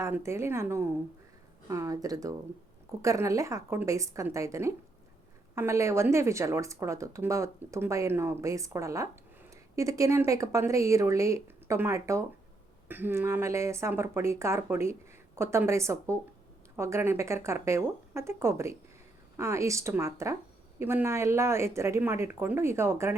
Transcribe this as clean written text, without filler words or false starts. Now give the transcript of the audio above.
ಅಂತೇಳಿ ನಾನು ಇದರದ್ದು ಕುಕ್ಕರ್ನಲ್ಲೇ ಹಾಕ್ಕೊಂಡು ಬೇಯಿಸ್ಕೊತಾ ಇದ್ದೀನಿ. ಆಮೇಲೆ ಒಂದೇ ವಿಷಲ್ ಹೊಡ್ಸ್ಕೊಳ್ಳೋದು, ತುಂಬ ತುಂಬ ಏನು ಬೇಯಿಸ್ಕೊಳ್ಳಲ್ಲ. ಇದಕ್ಕೇನೇನು ಬೇಕಪ್ಪ ಅಂದರೆ ಈರುಳ್ಳಿ, ಟೊಮ್ಯಾಟೊ, ಆಮೇಲೆ ಸಾಂಬಾರು ಪುಡಿ, ಖಾರ ಪುಡಿ, ಕೊತ್ತಂಬರಿ ಸೊಪ್ಪು, ಒಗ್ಗರಣೆ ಬೇಕಾದ್ರೆ ಕರಿಬೇವು ಮತ್ತು ಕೊಬ್ಬರಿ, ಇಷ್ಟು ಮಾತ್ರ. ಇವನ್ನು ಎಲ್ಲ ರೆಡಿ ಮಾಡಿಟ್ಕೊಂಡು ಈಗ ಒಗ್ಗರಣೆ.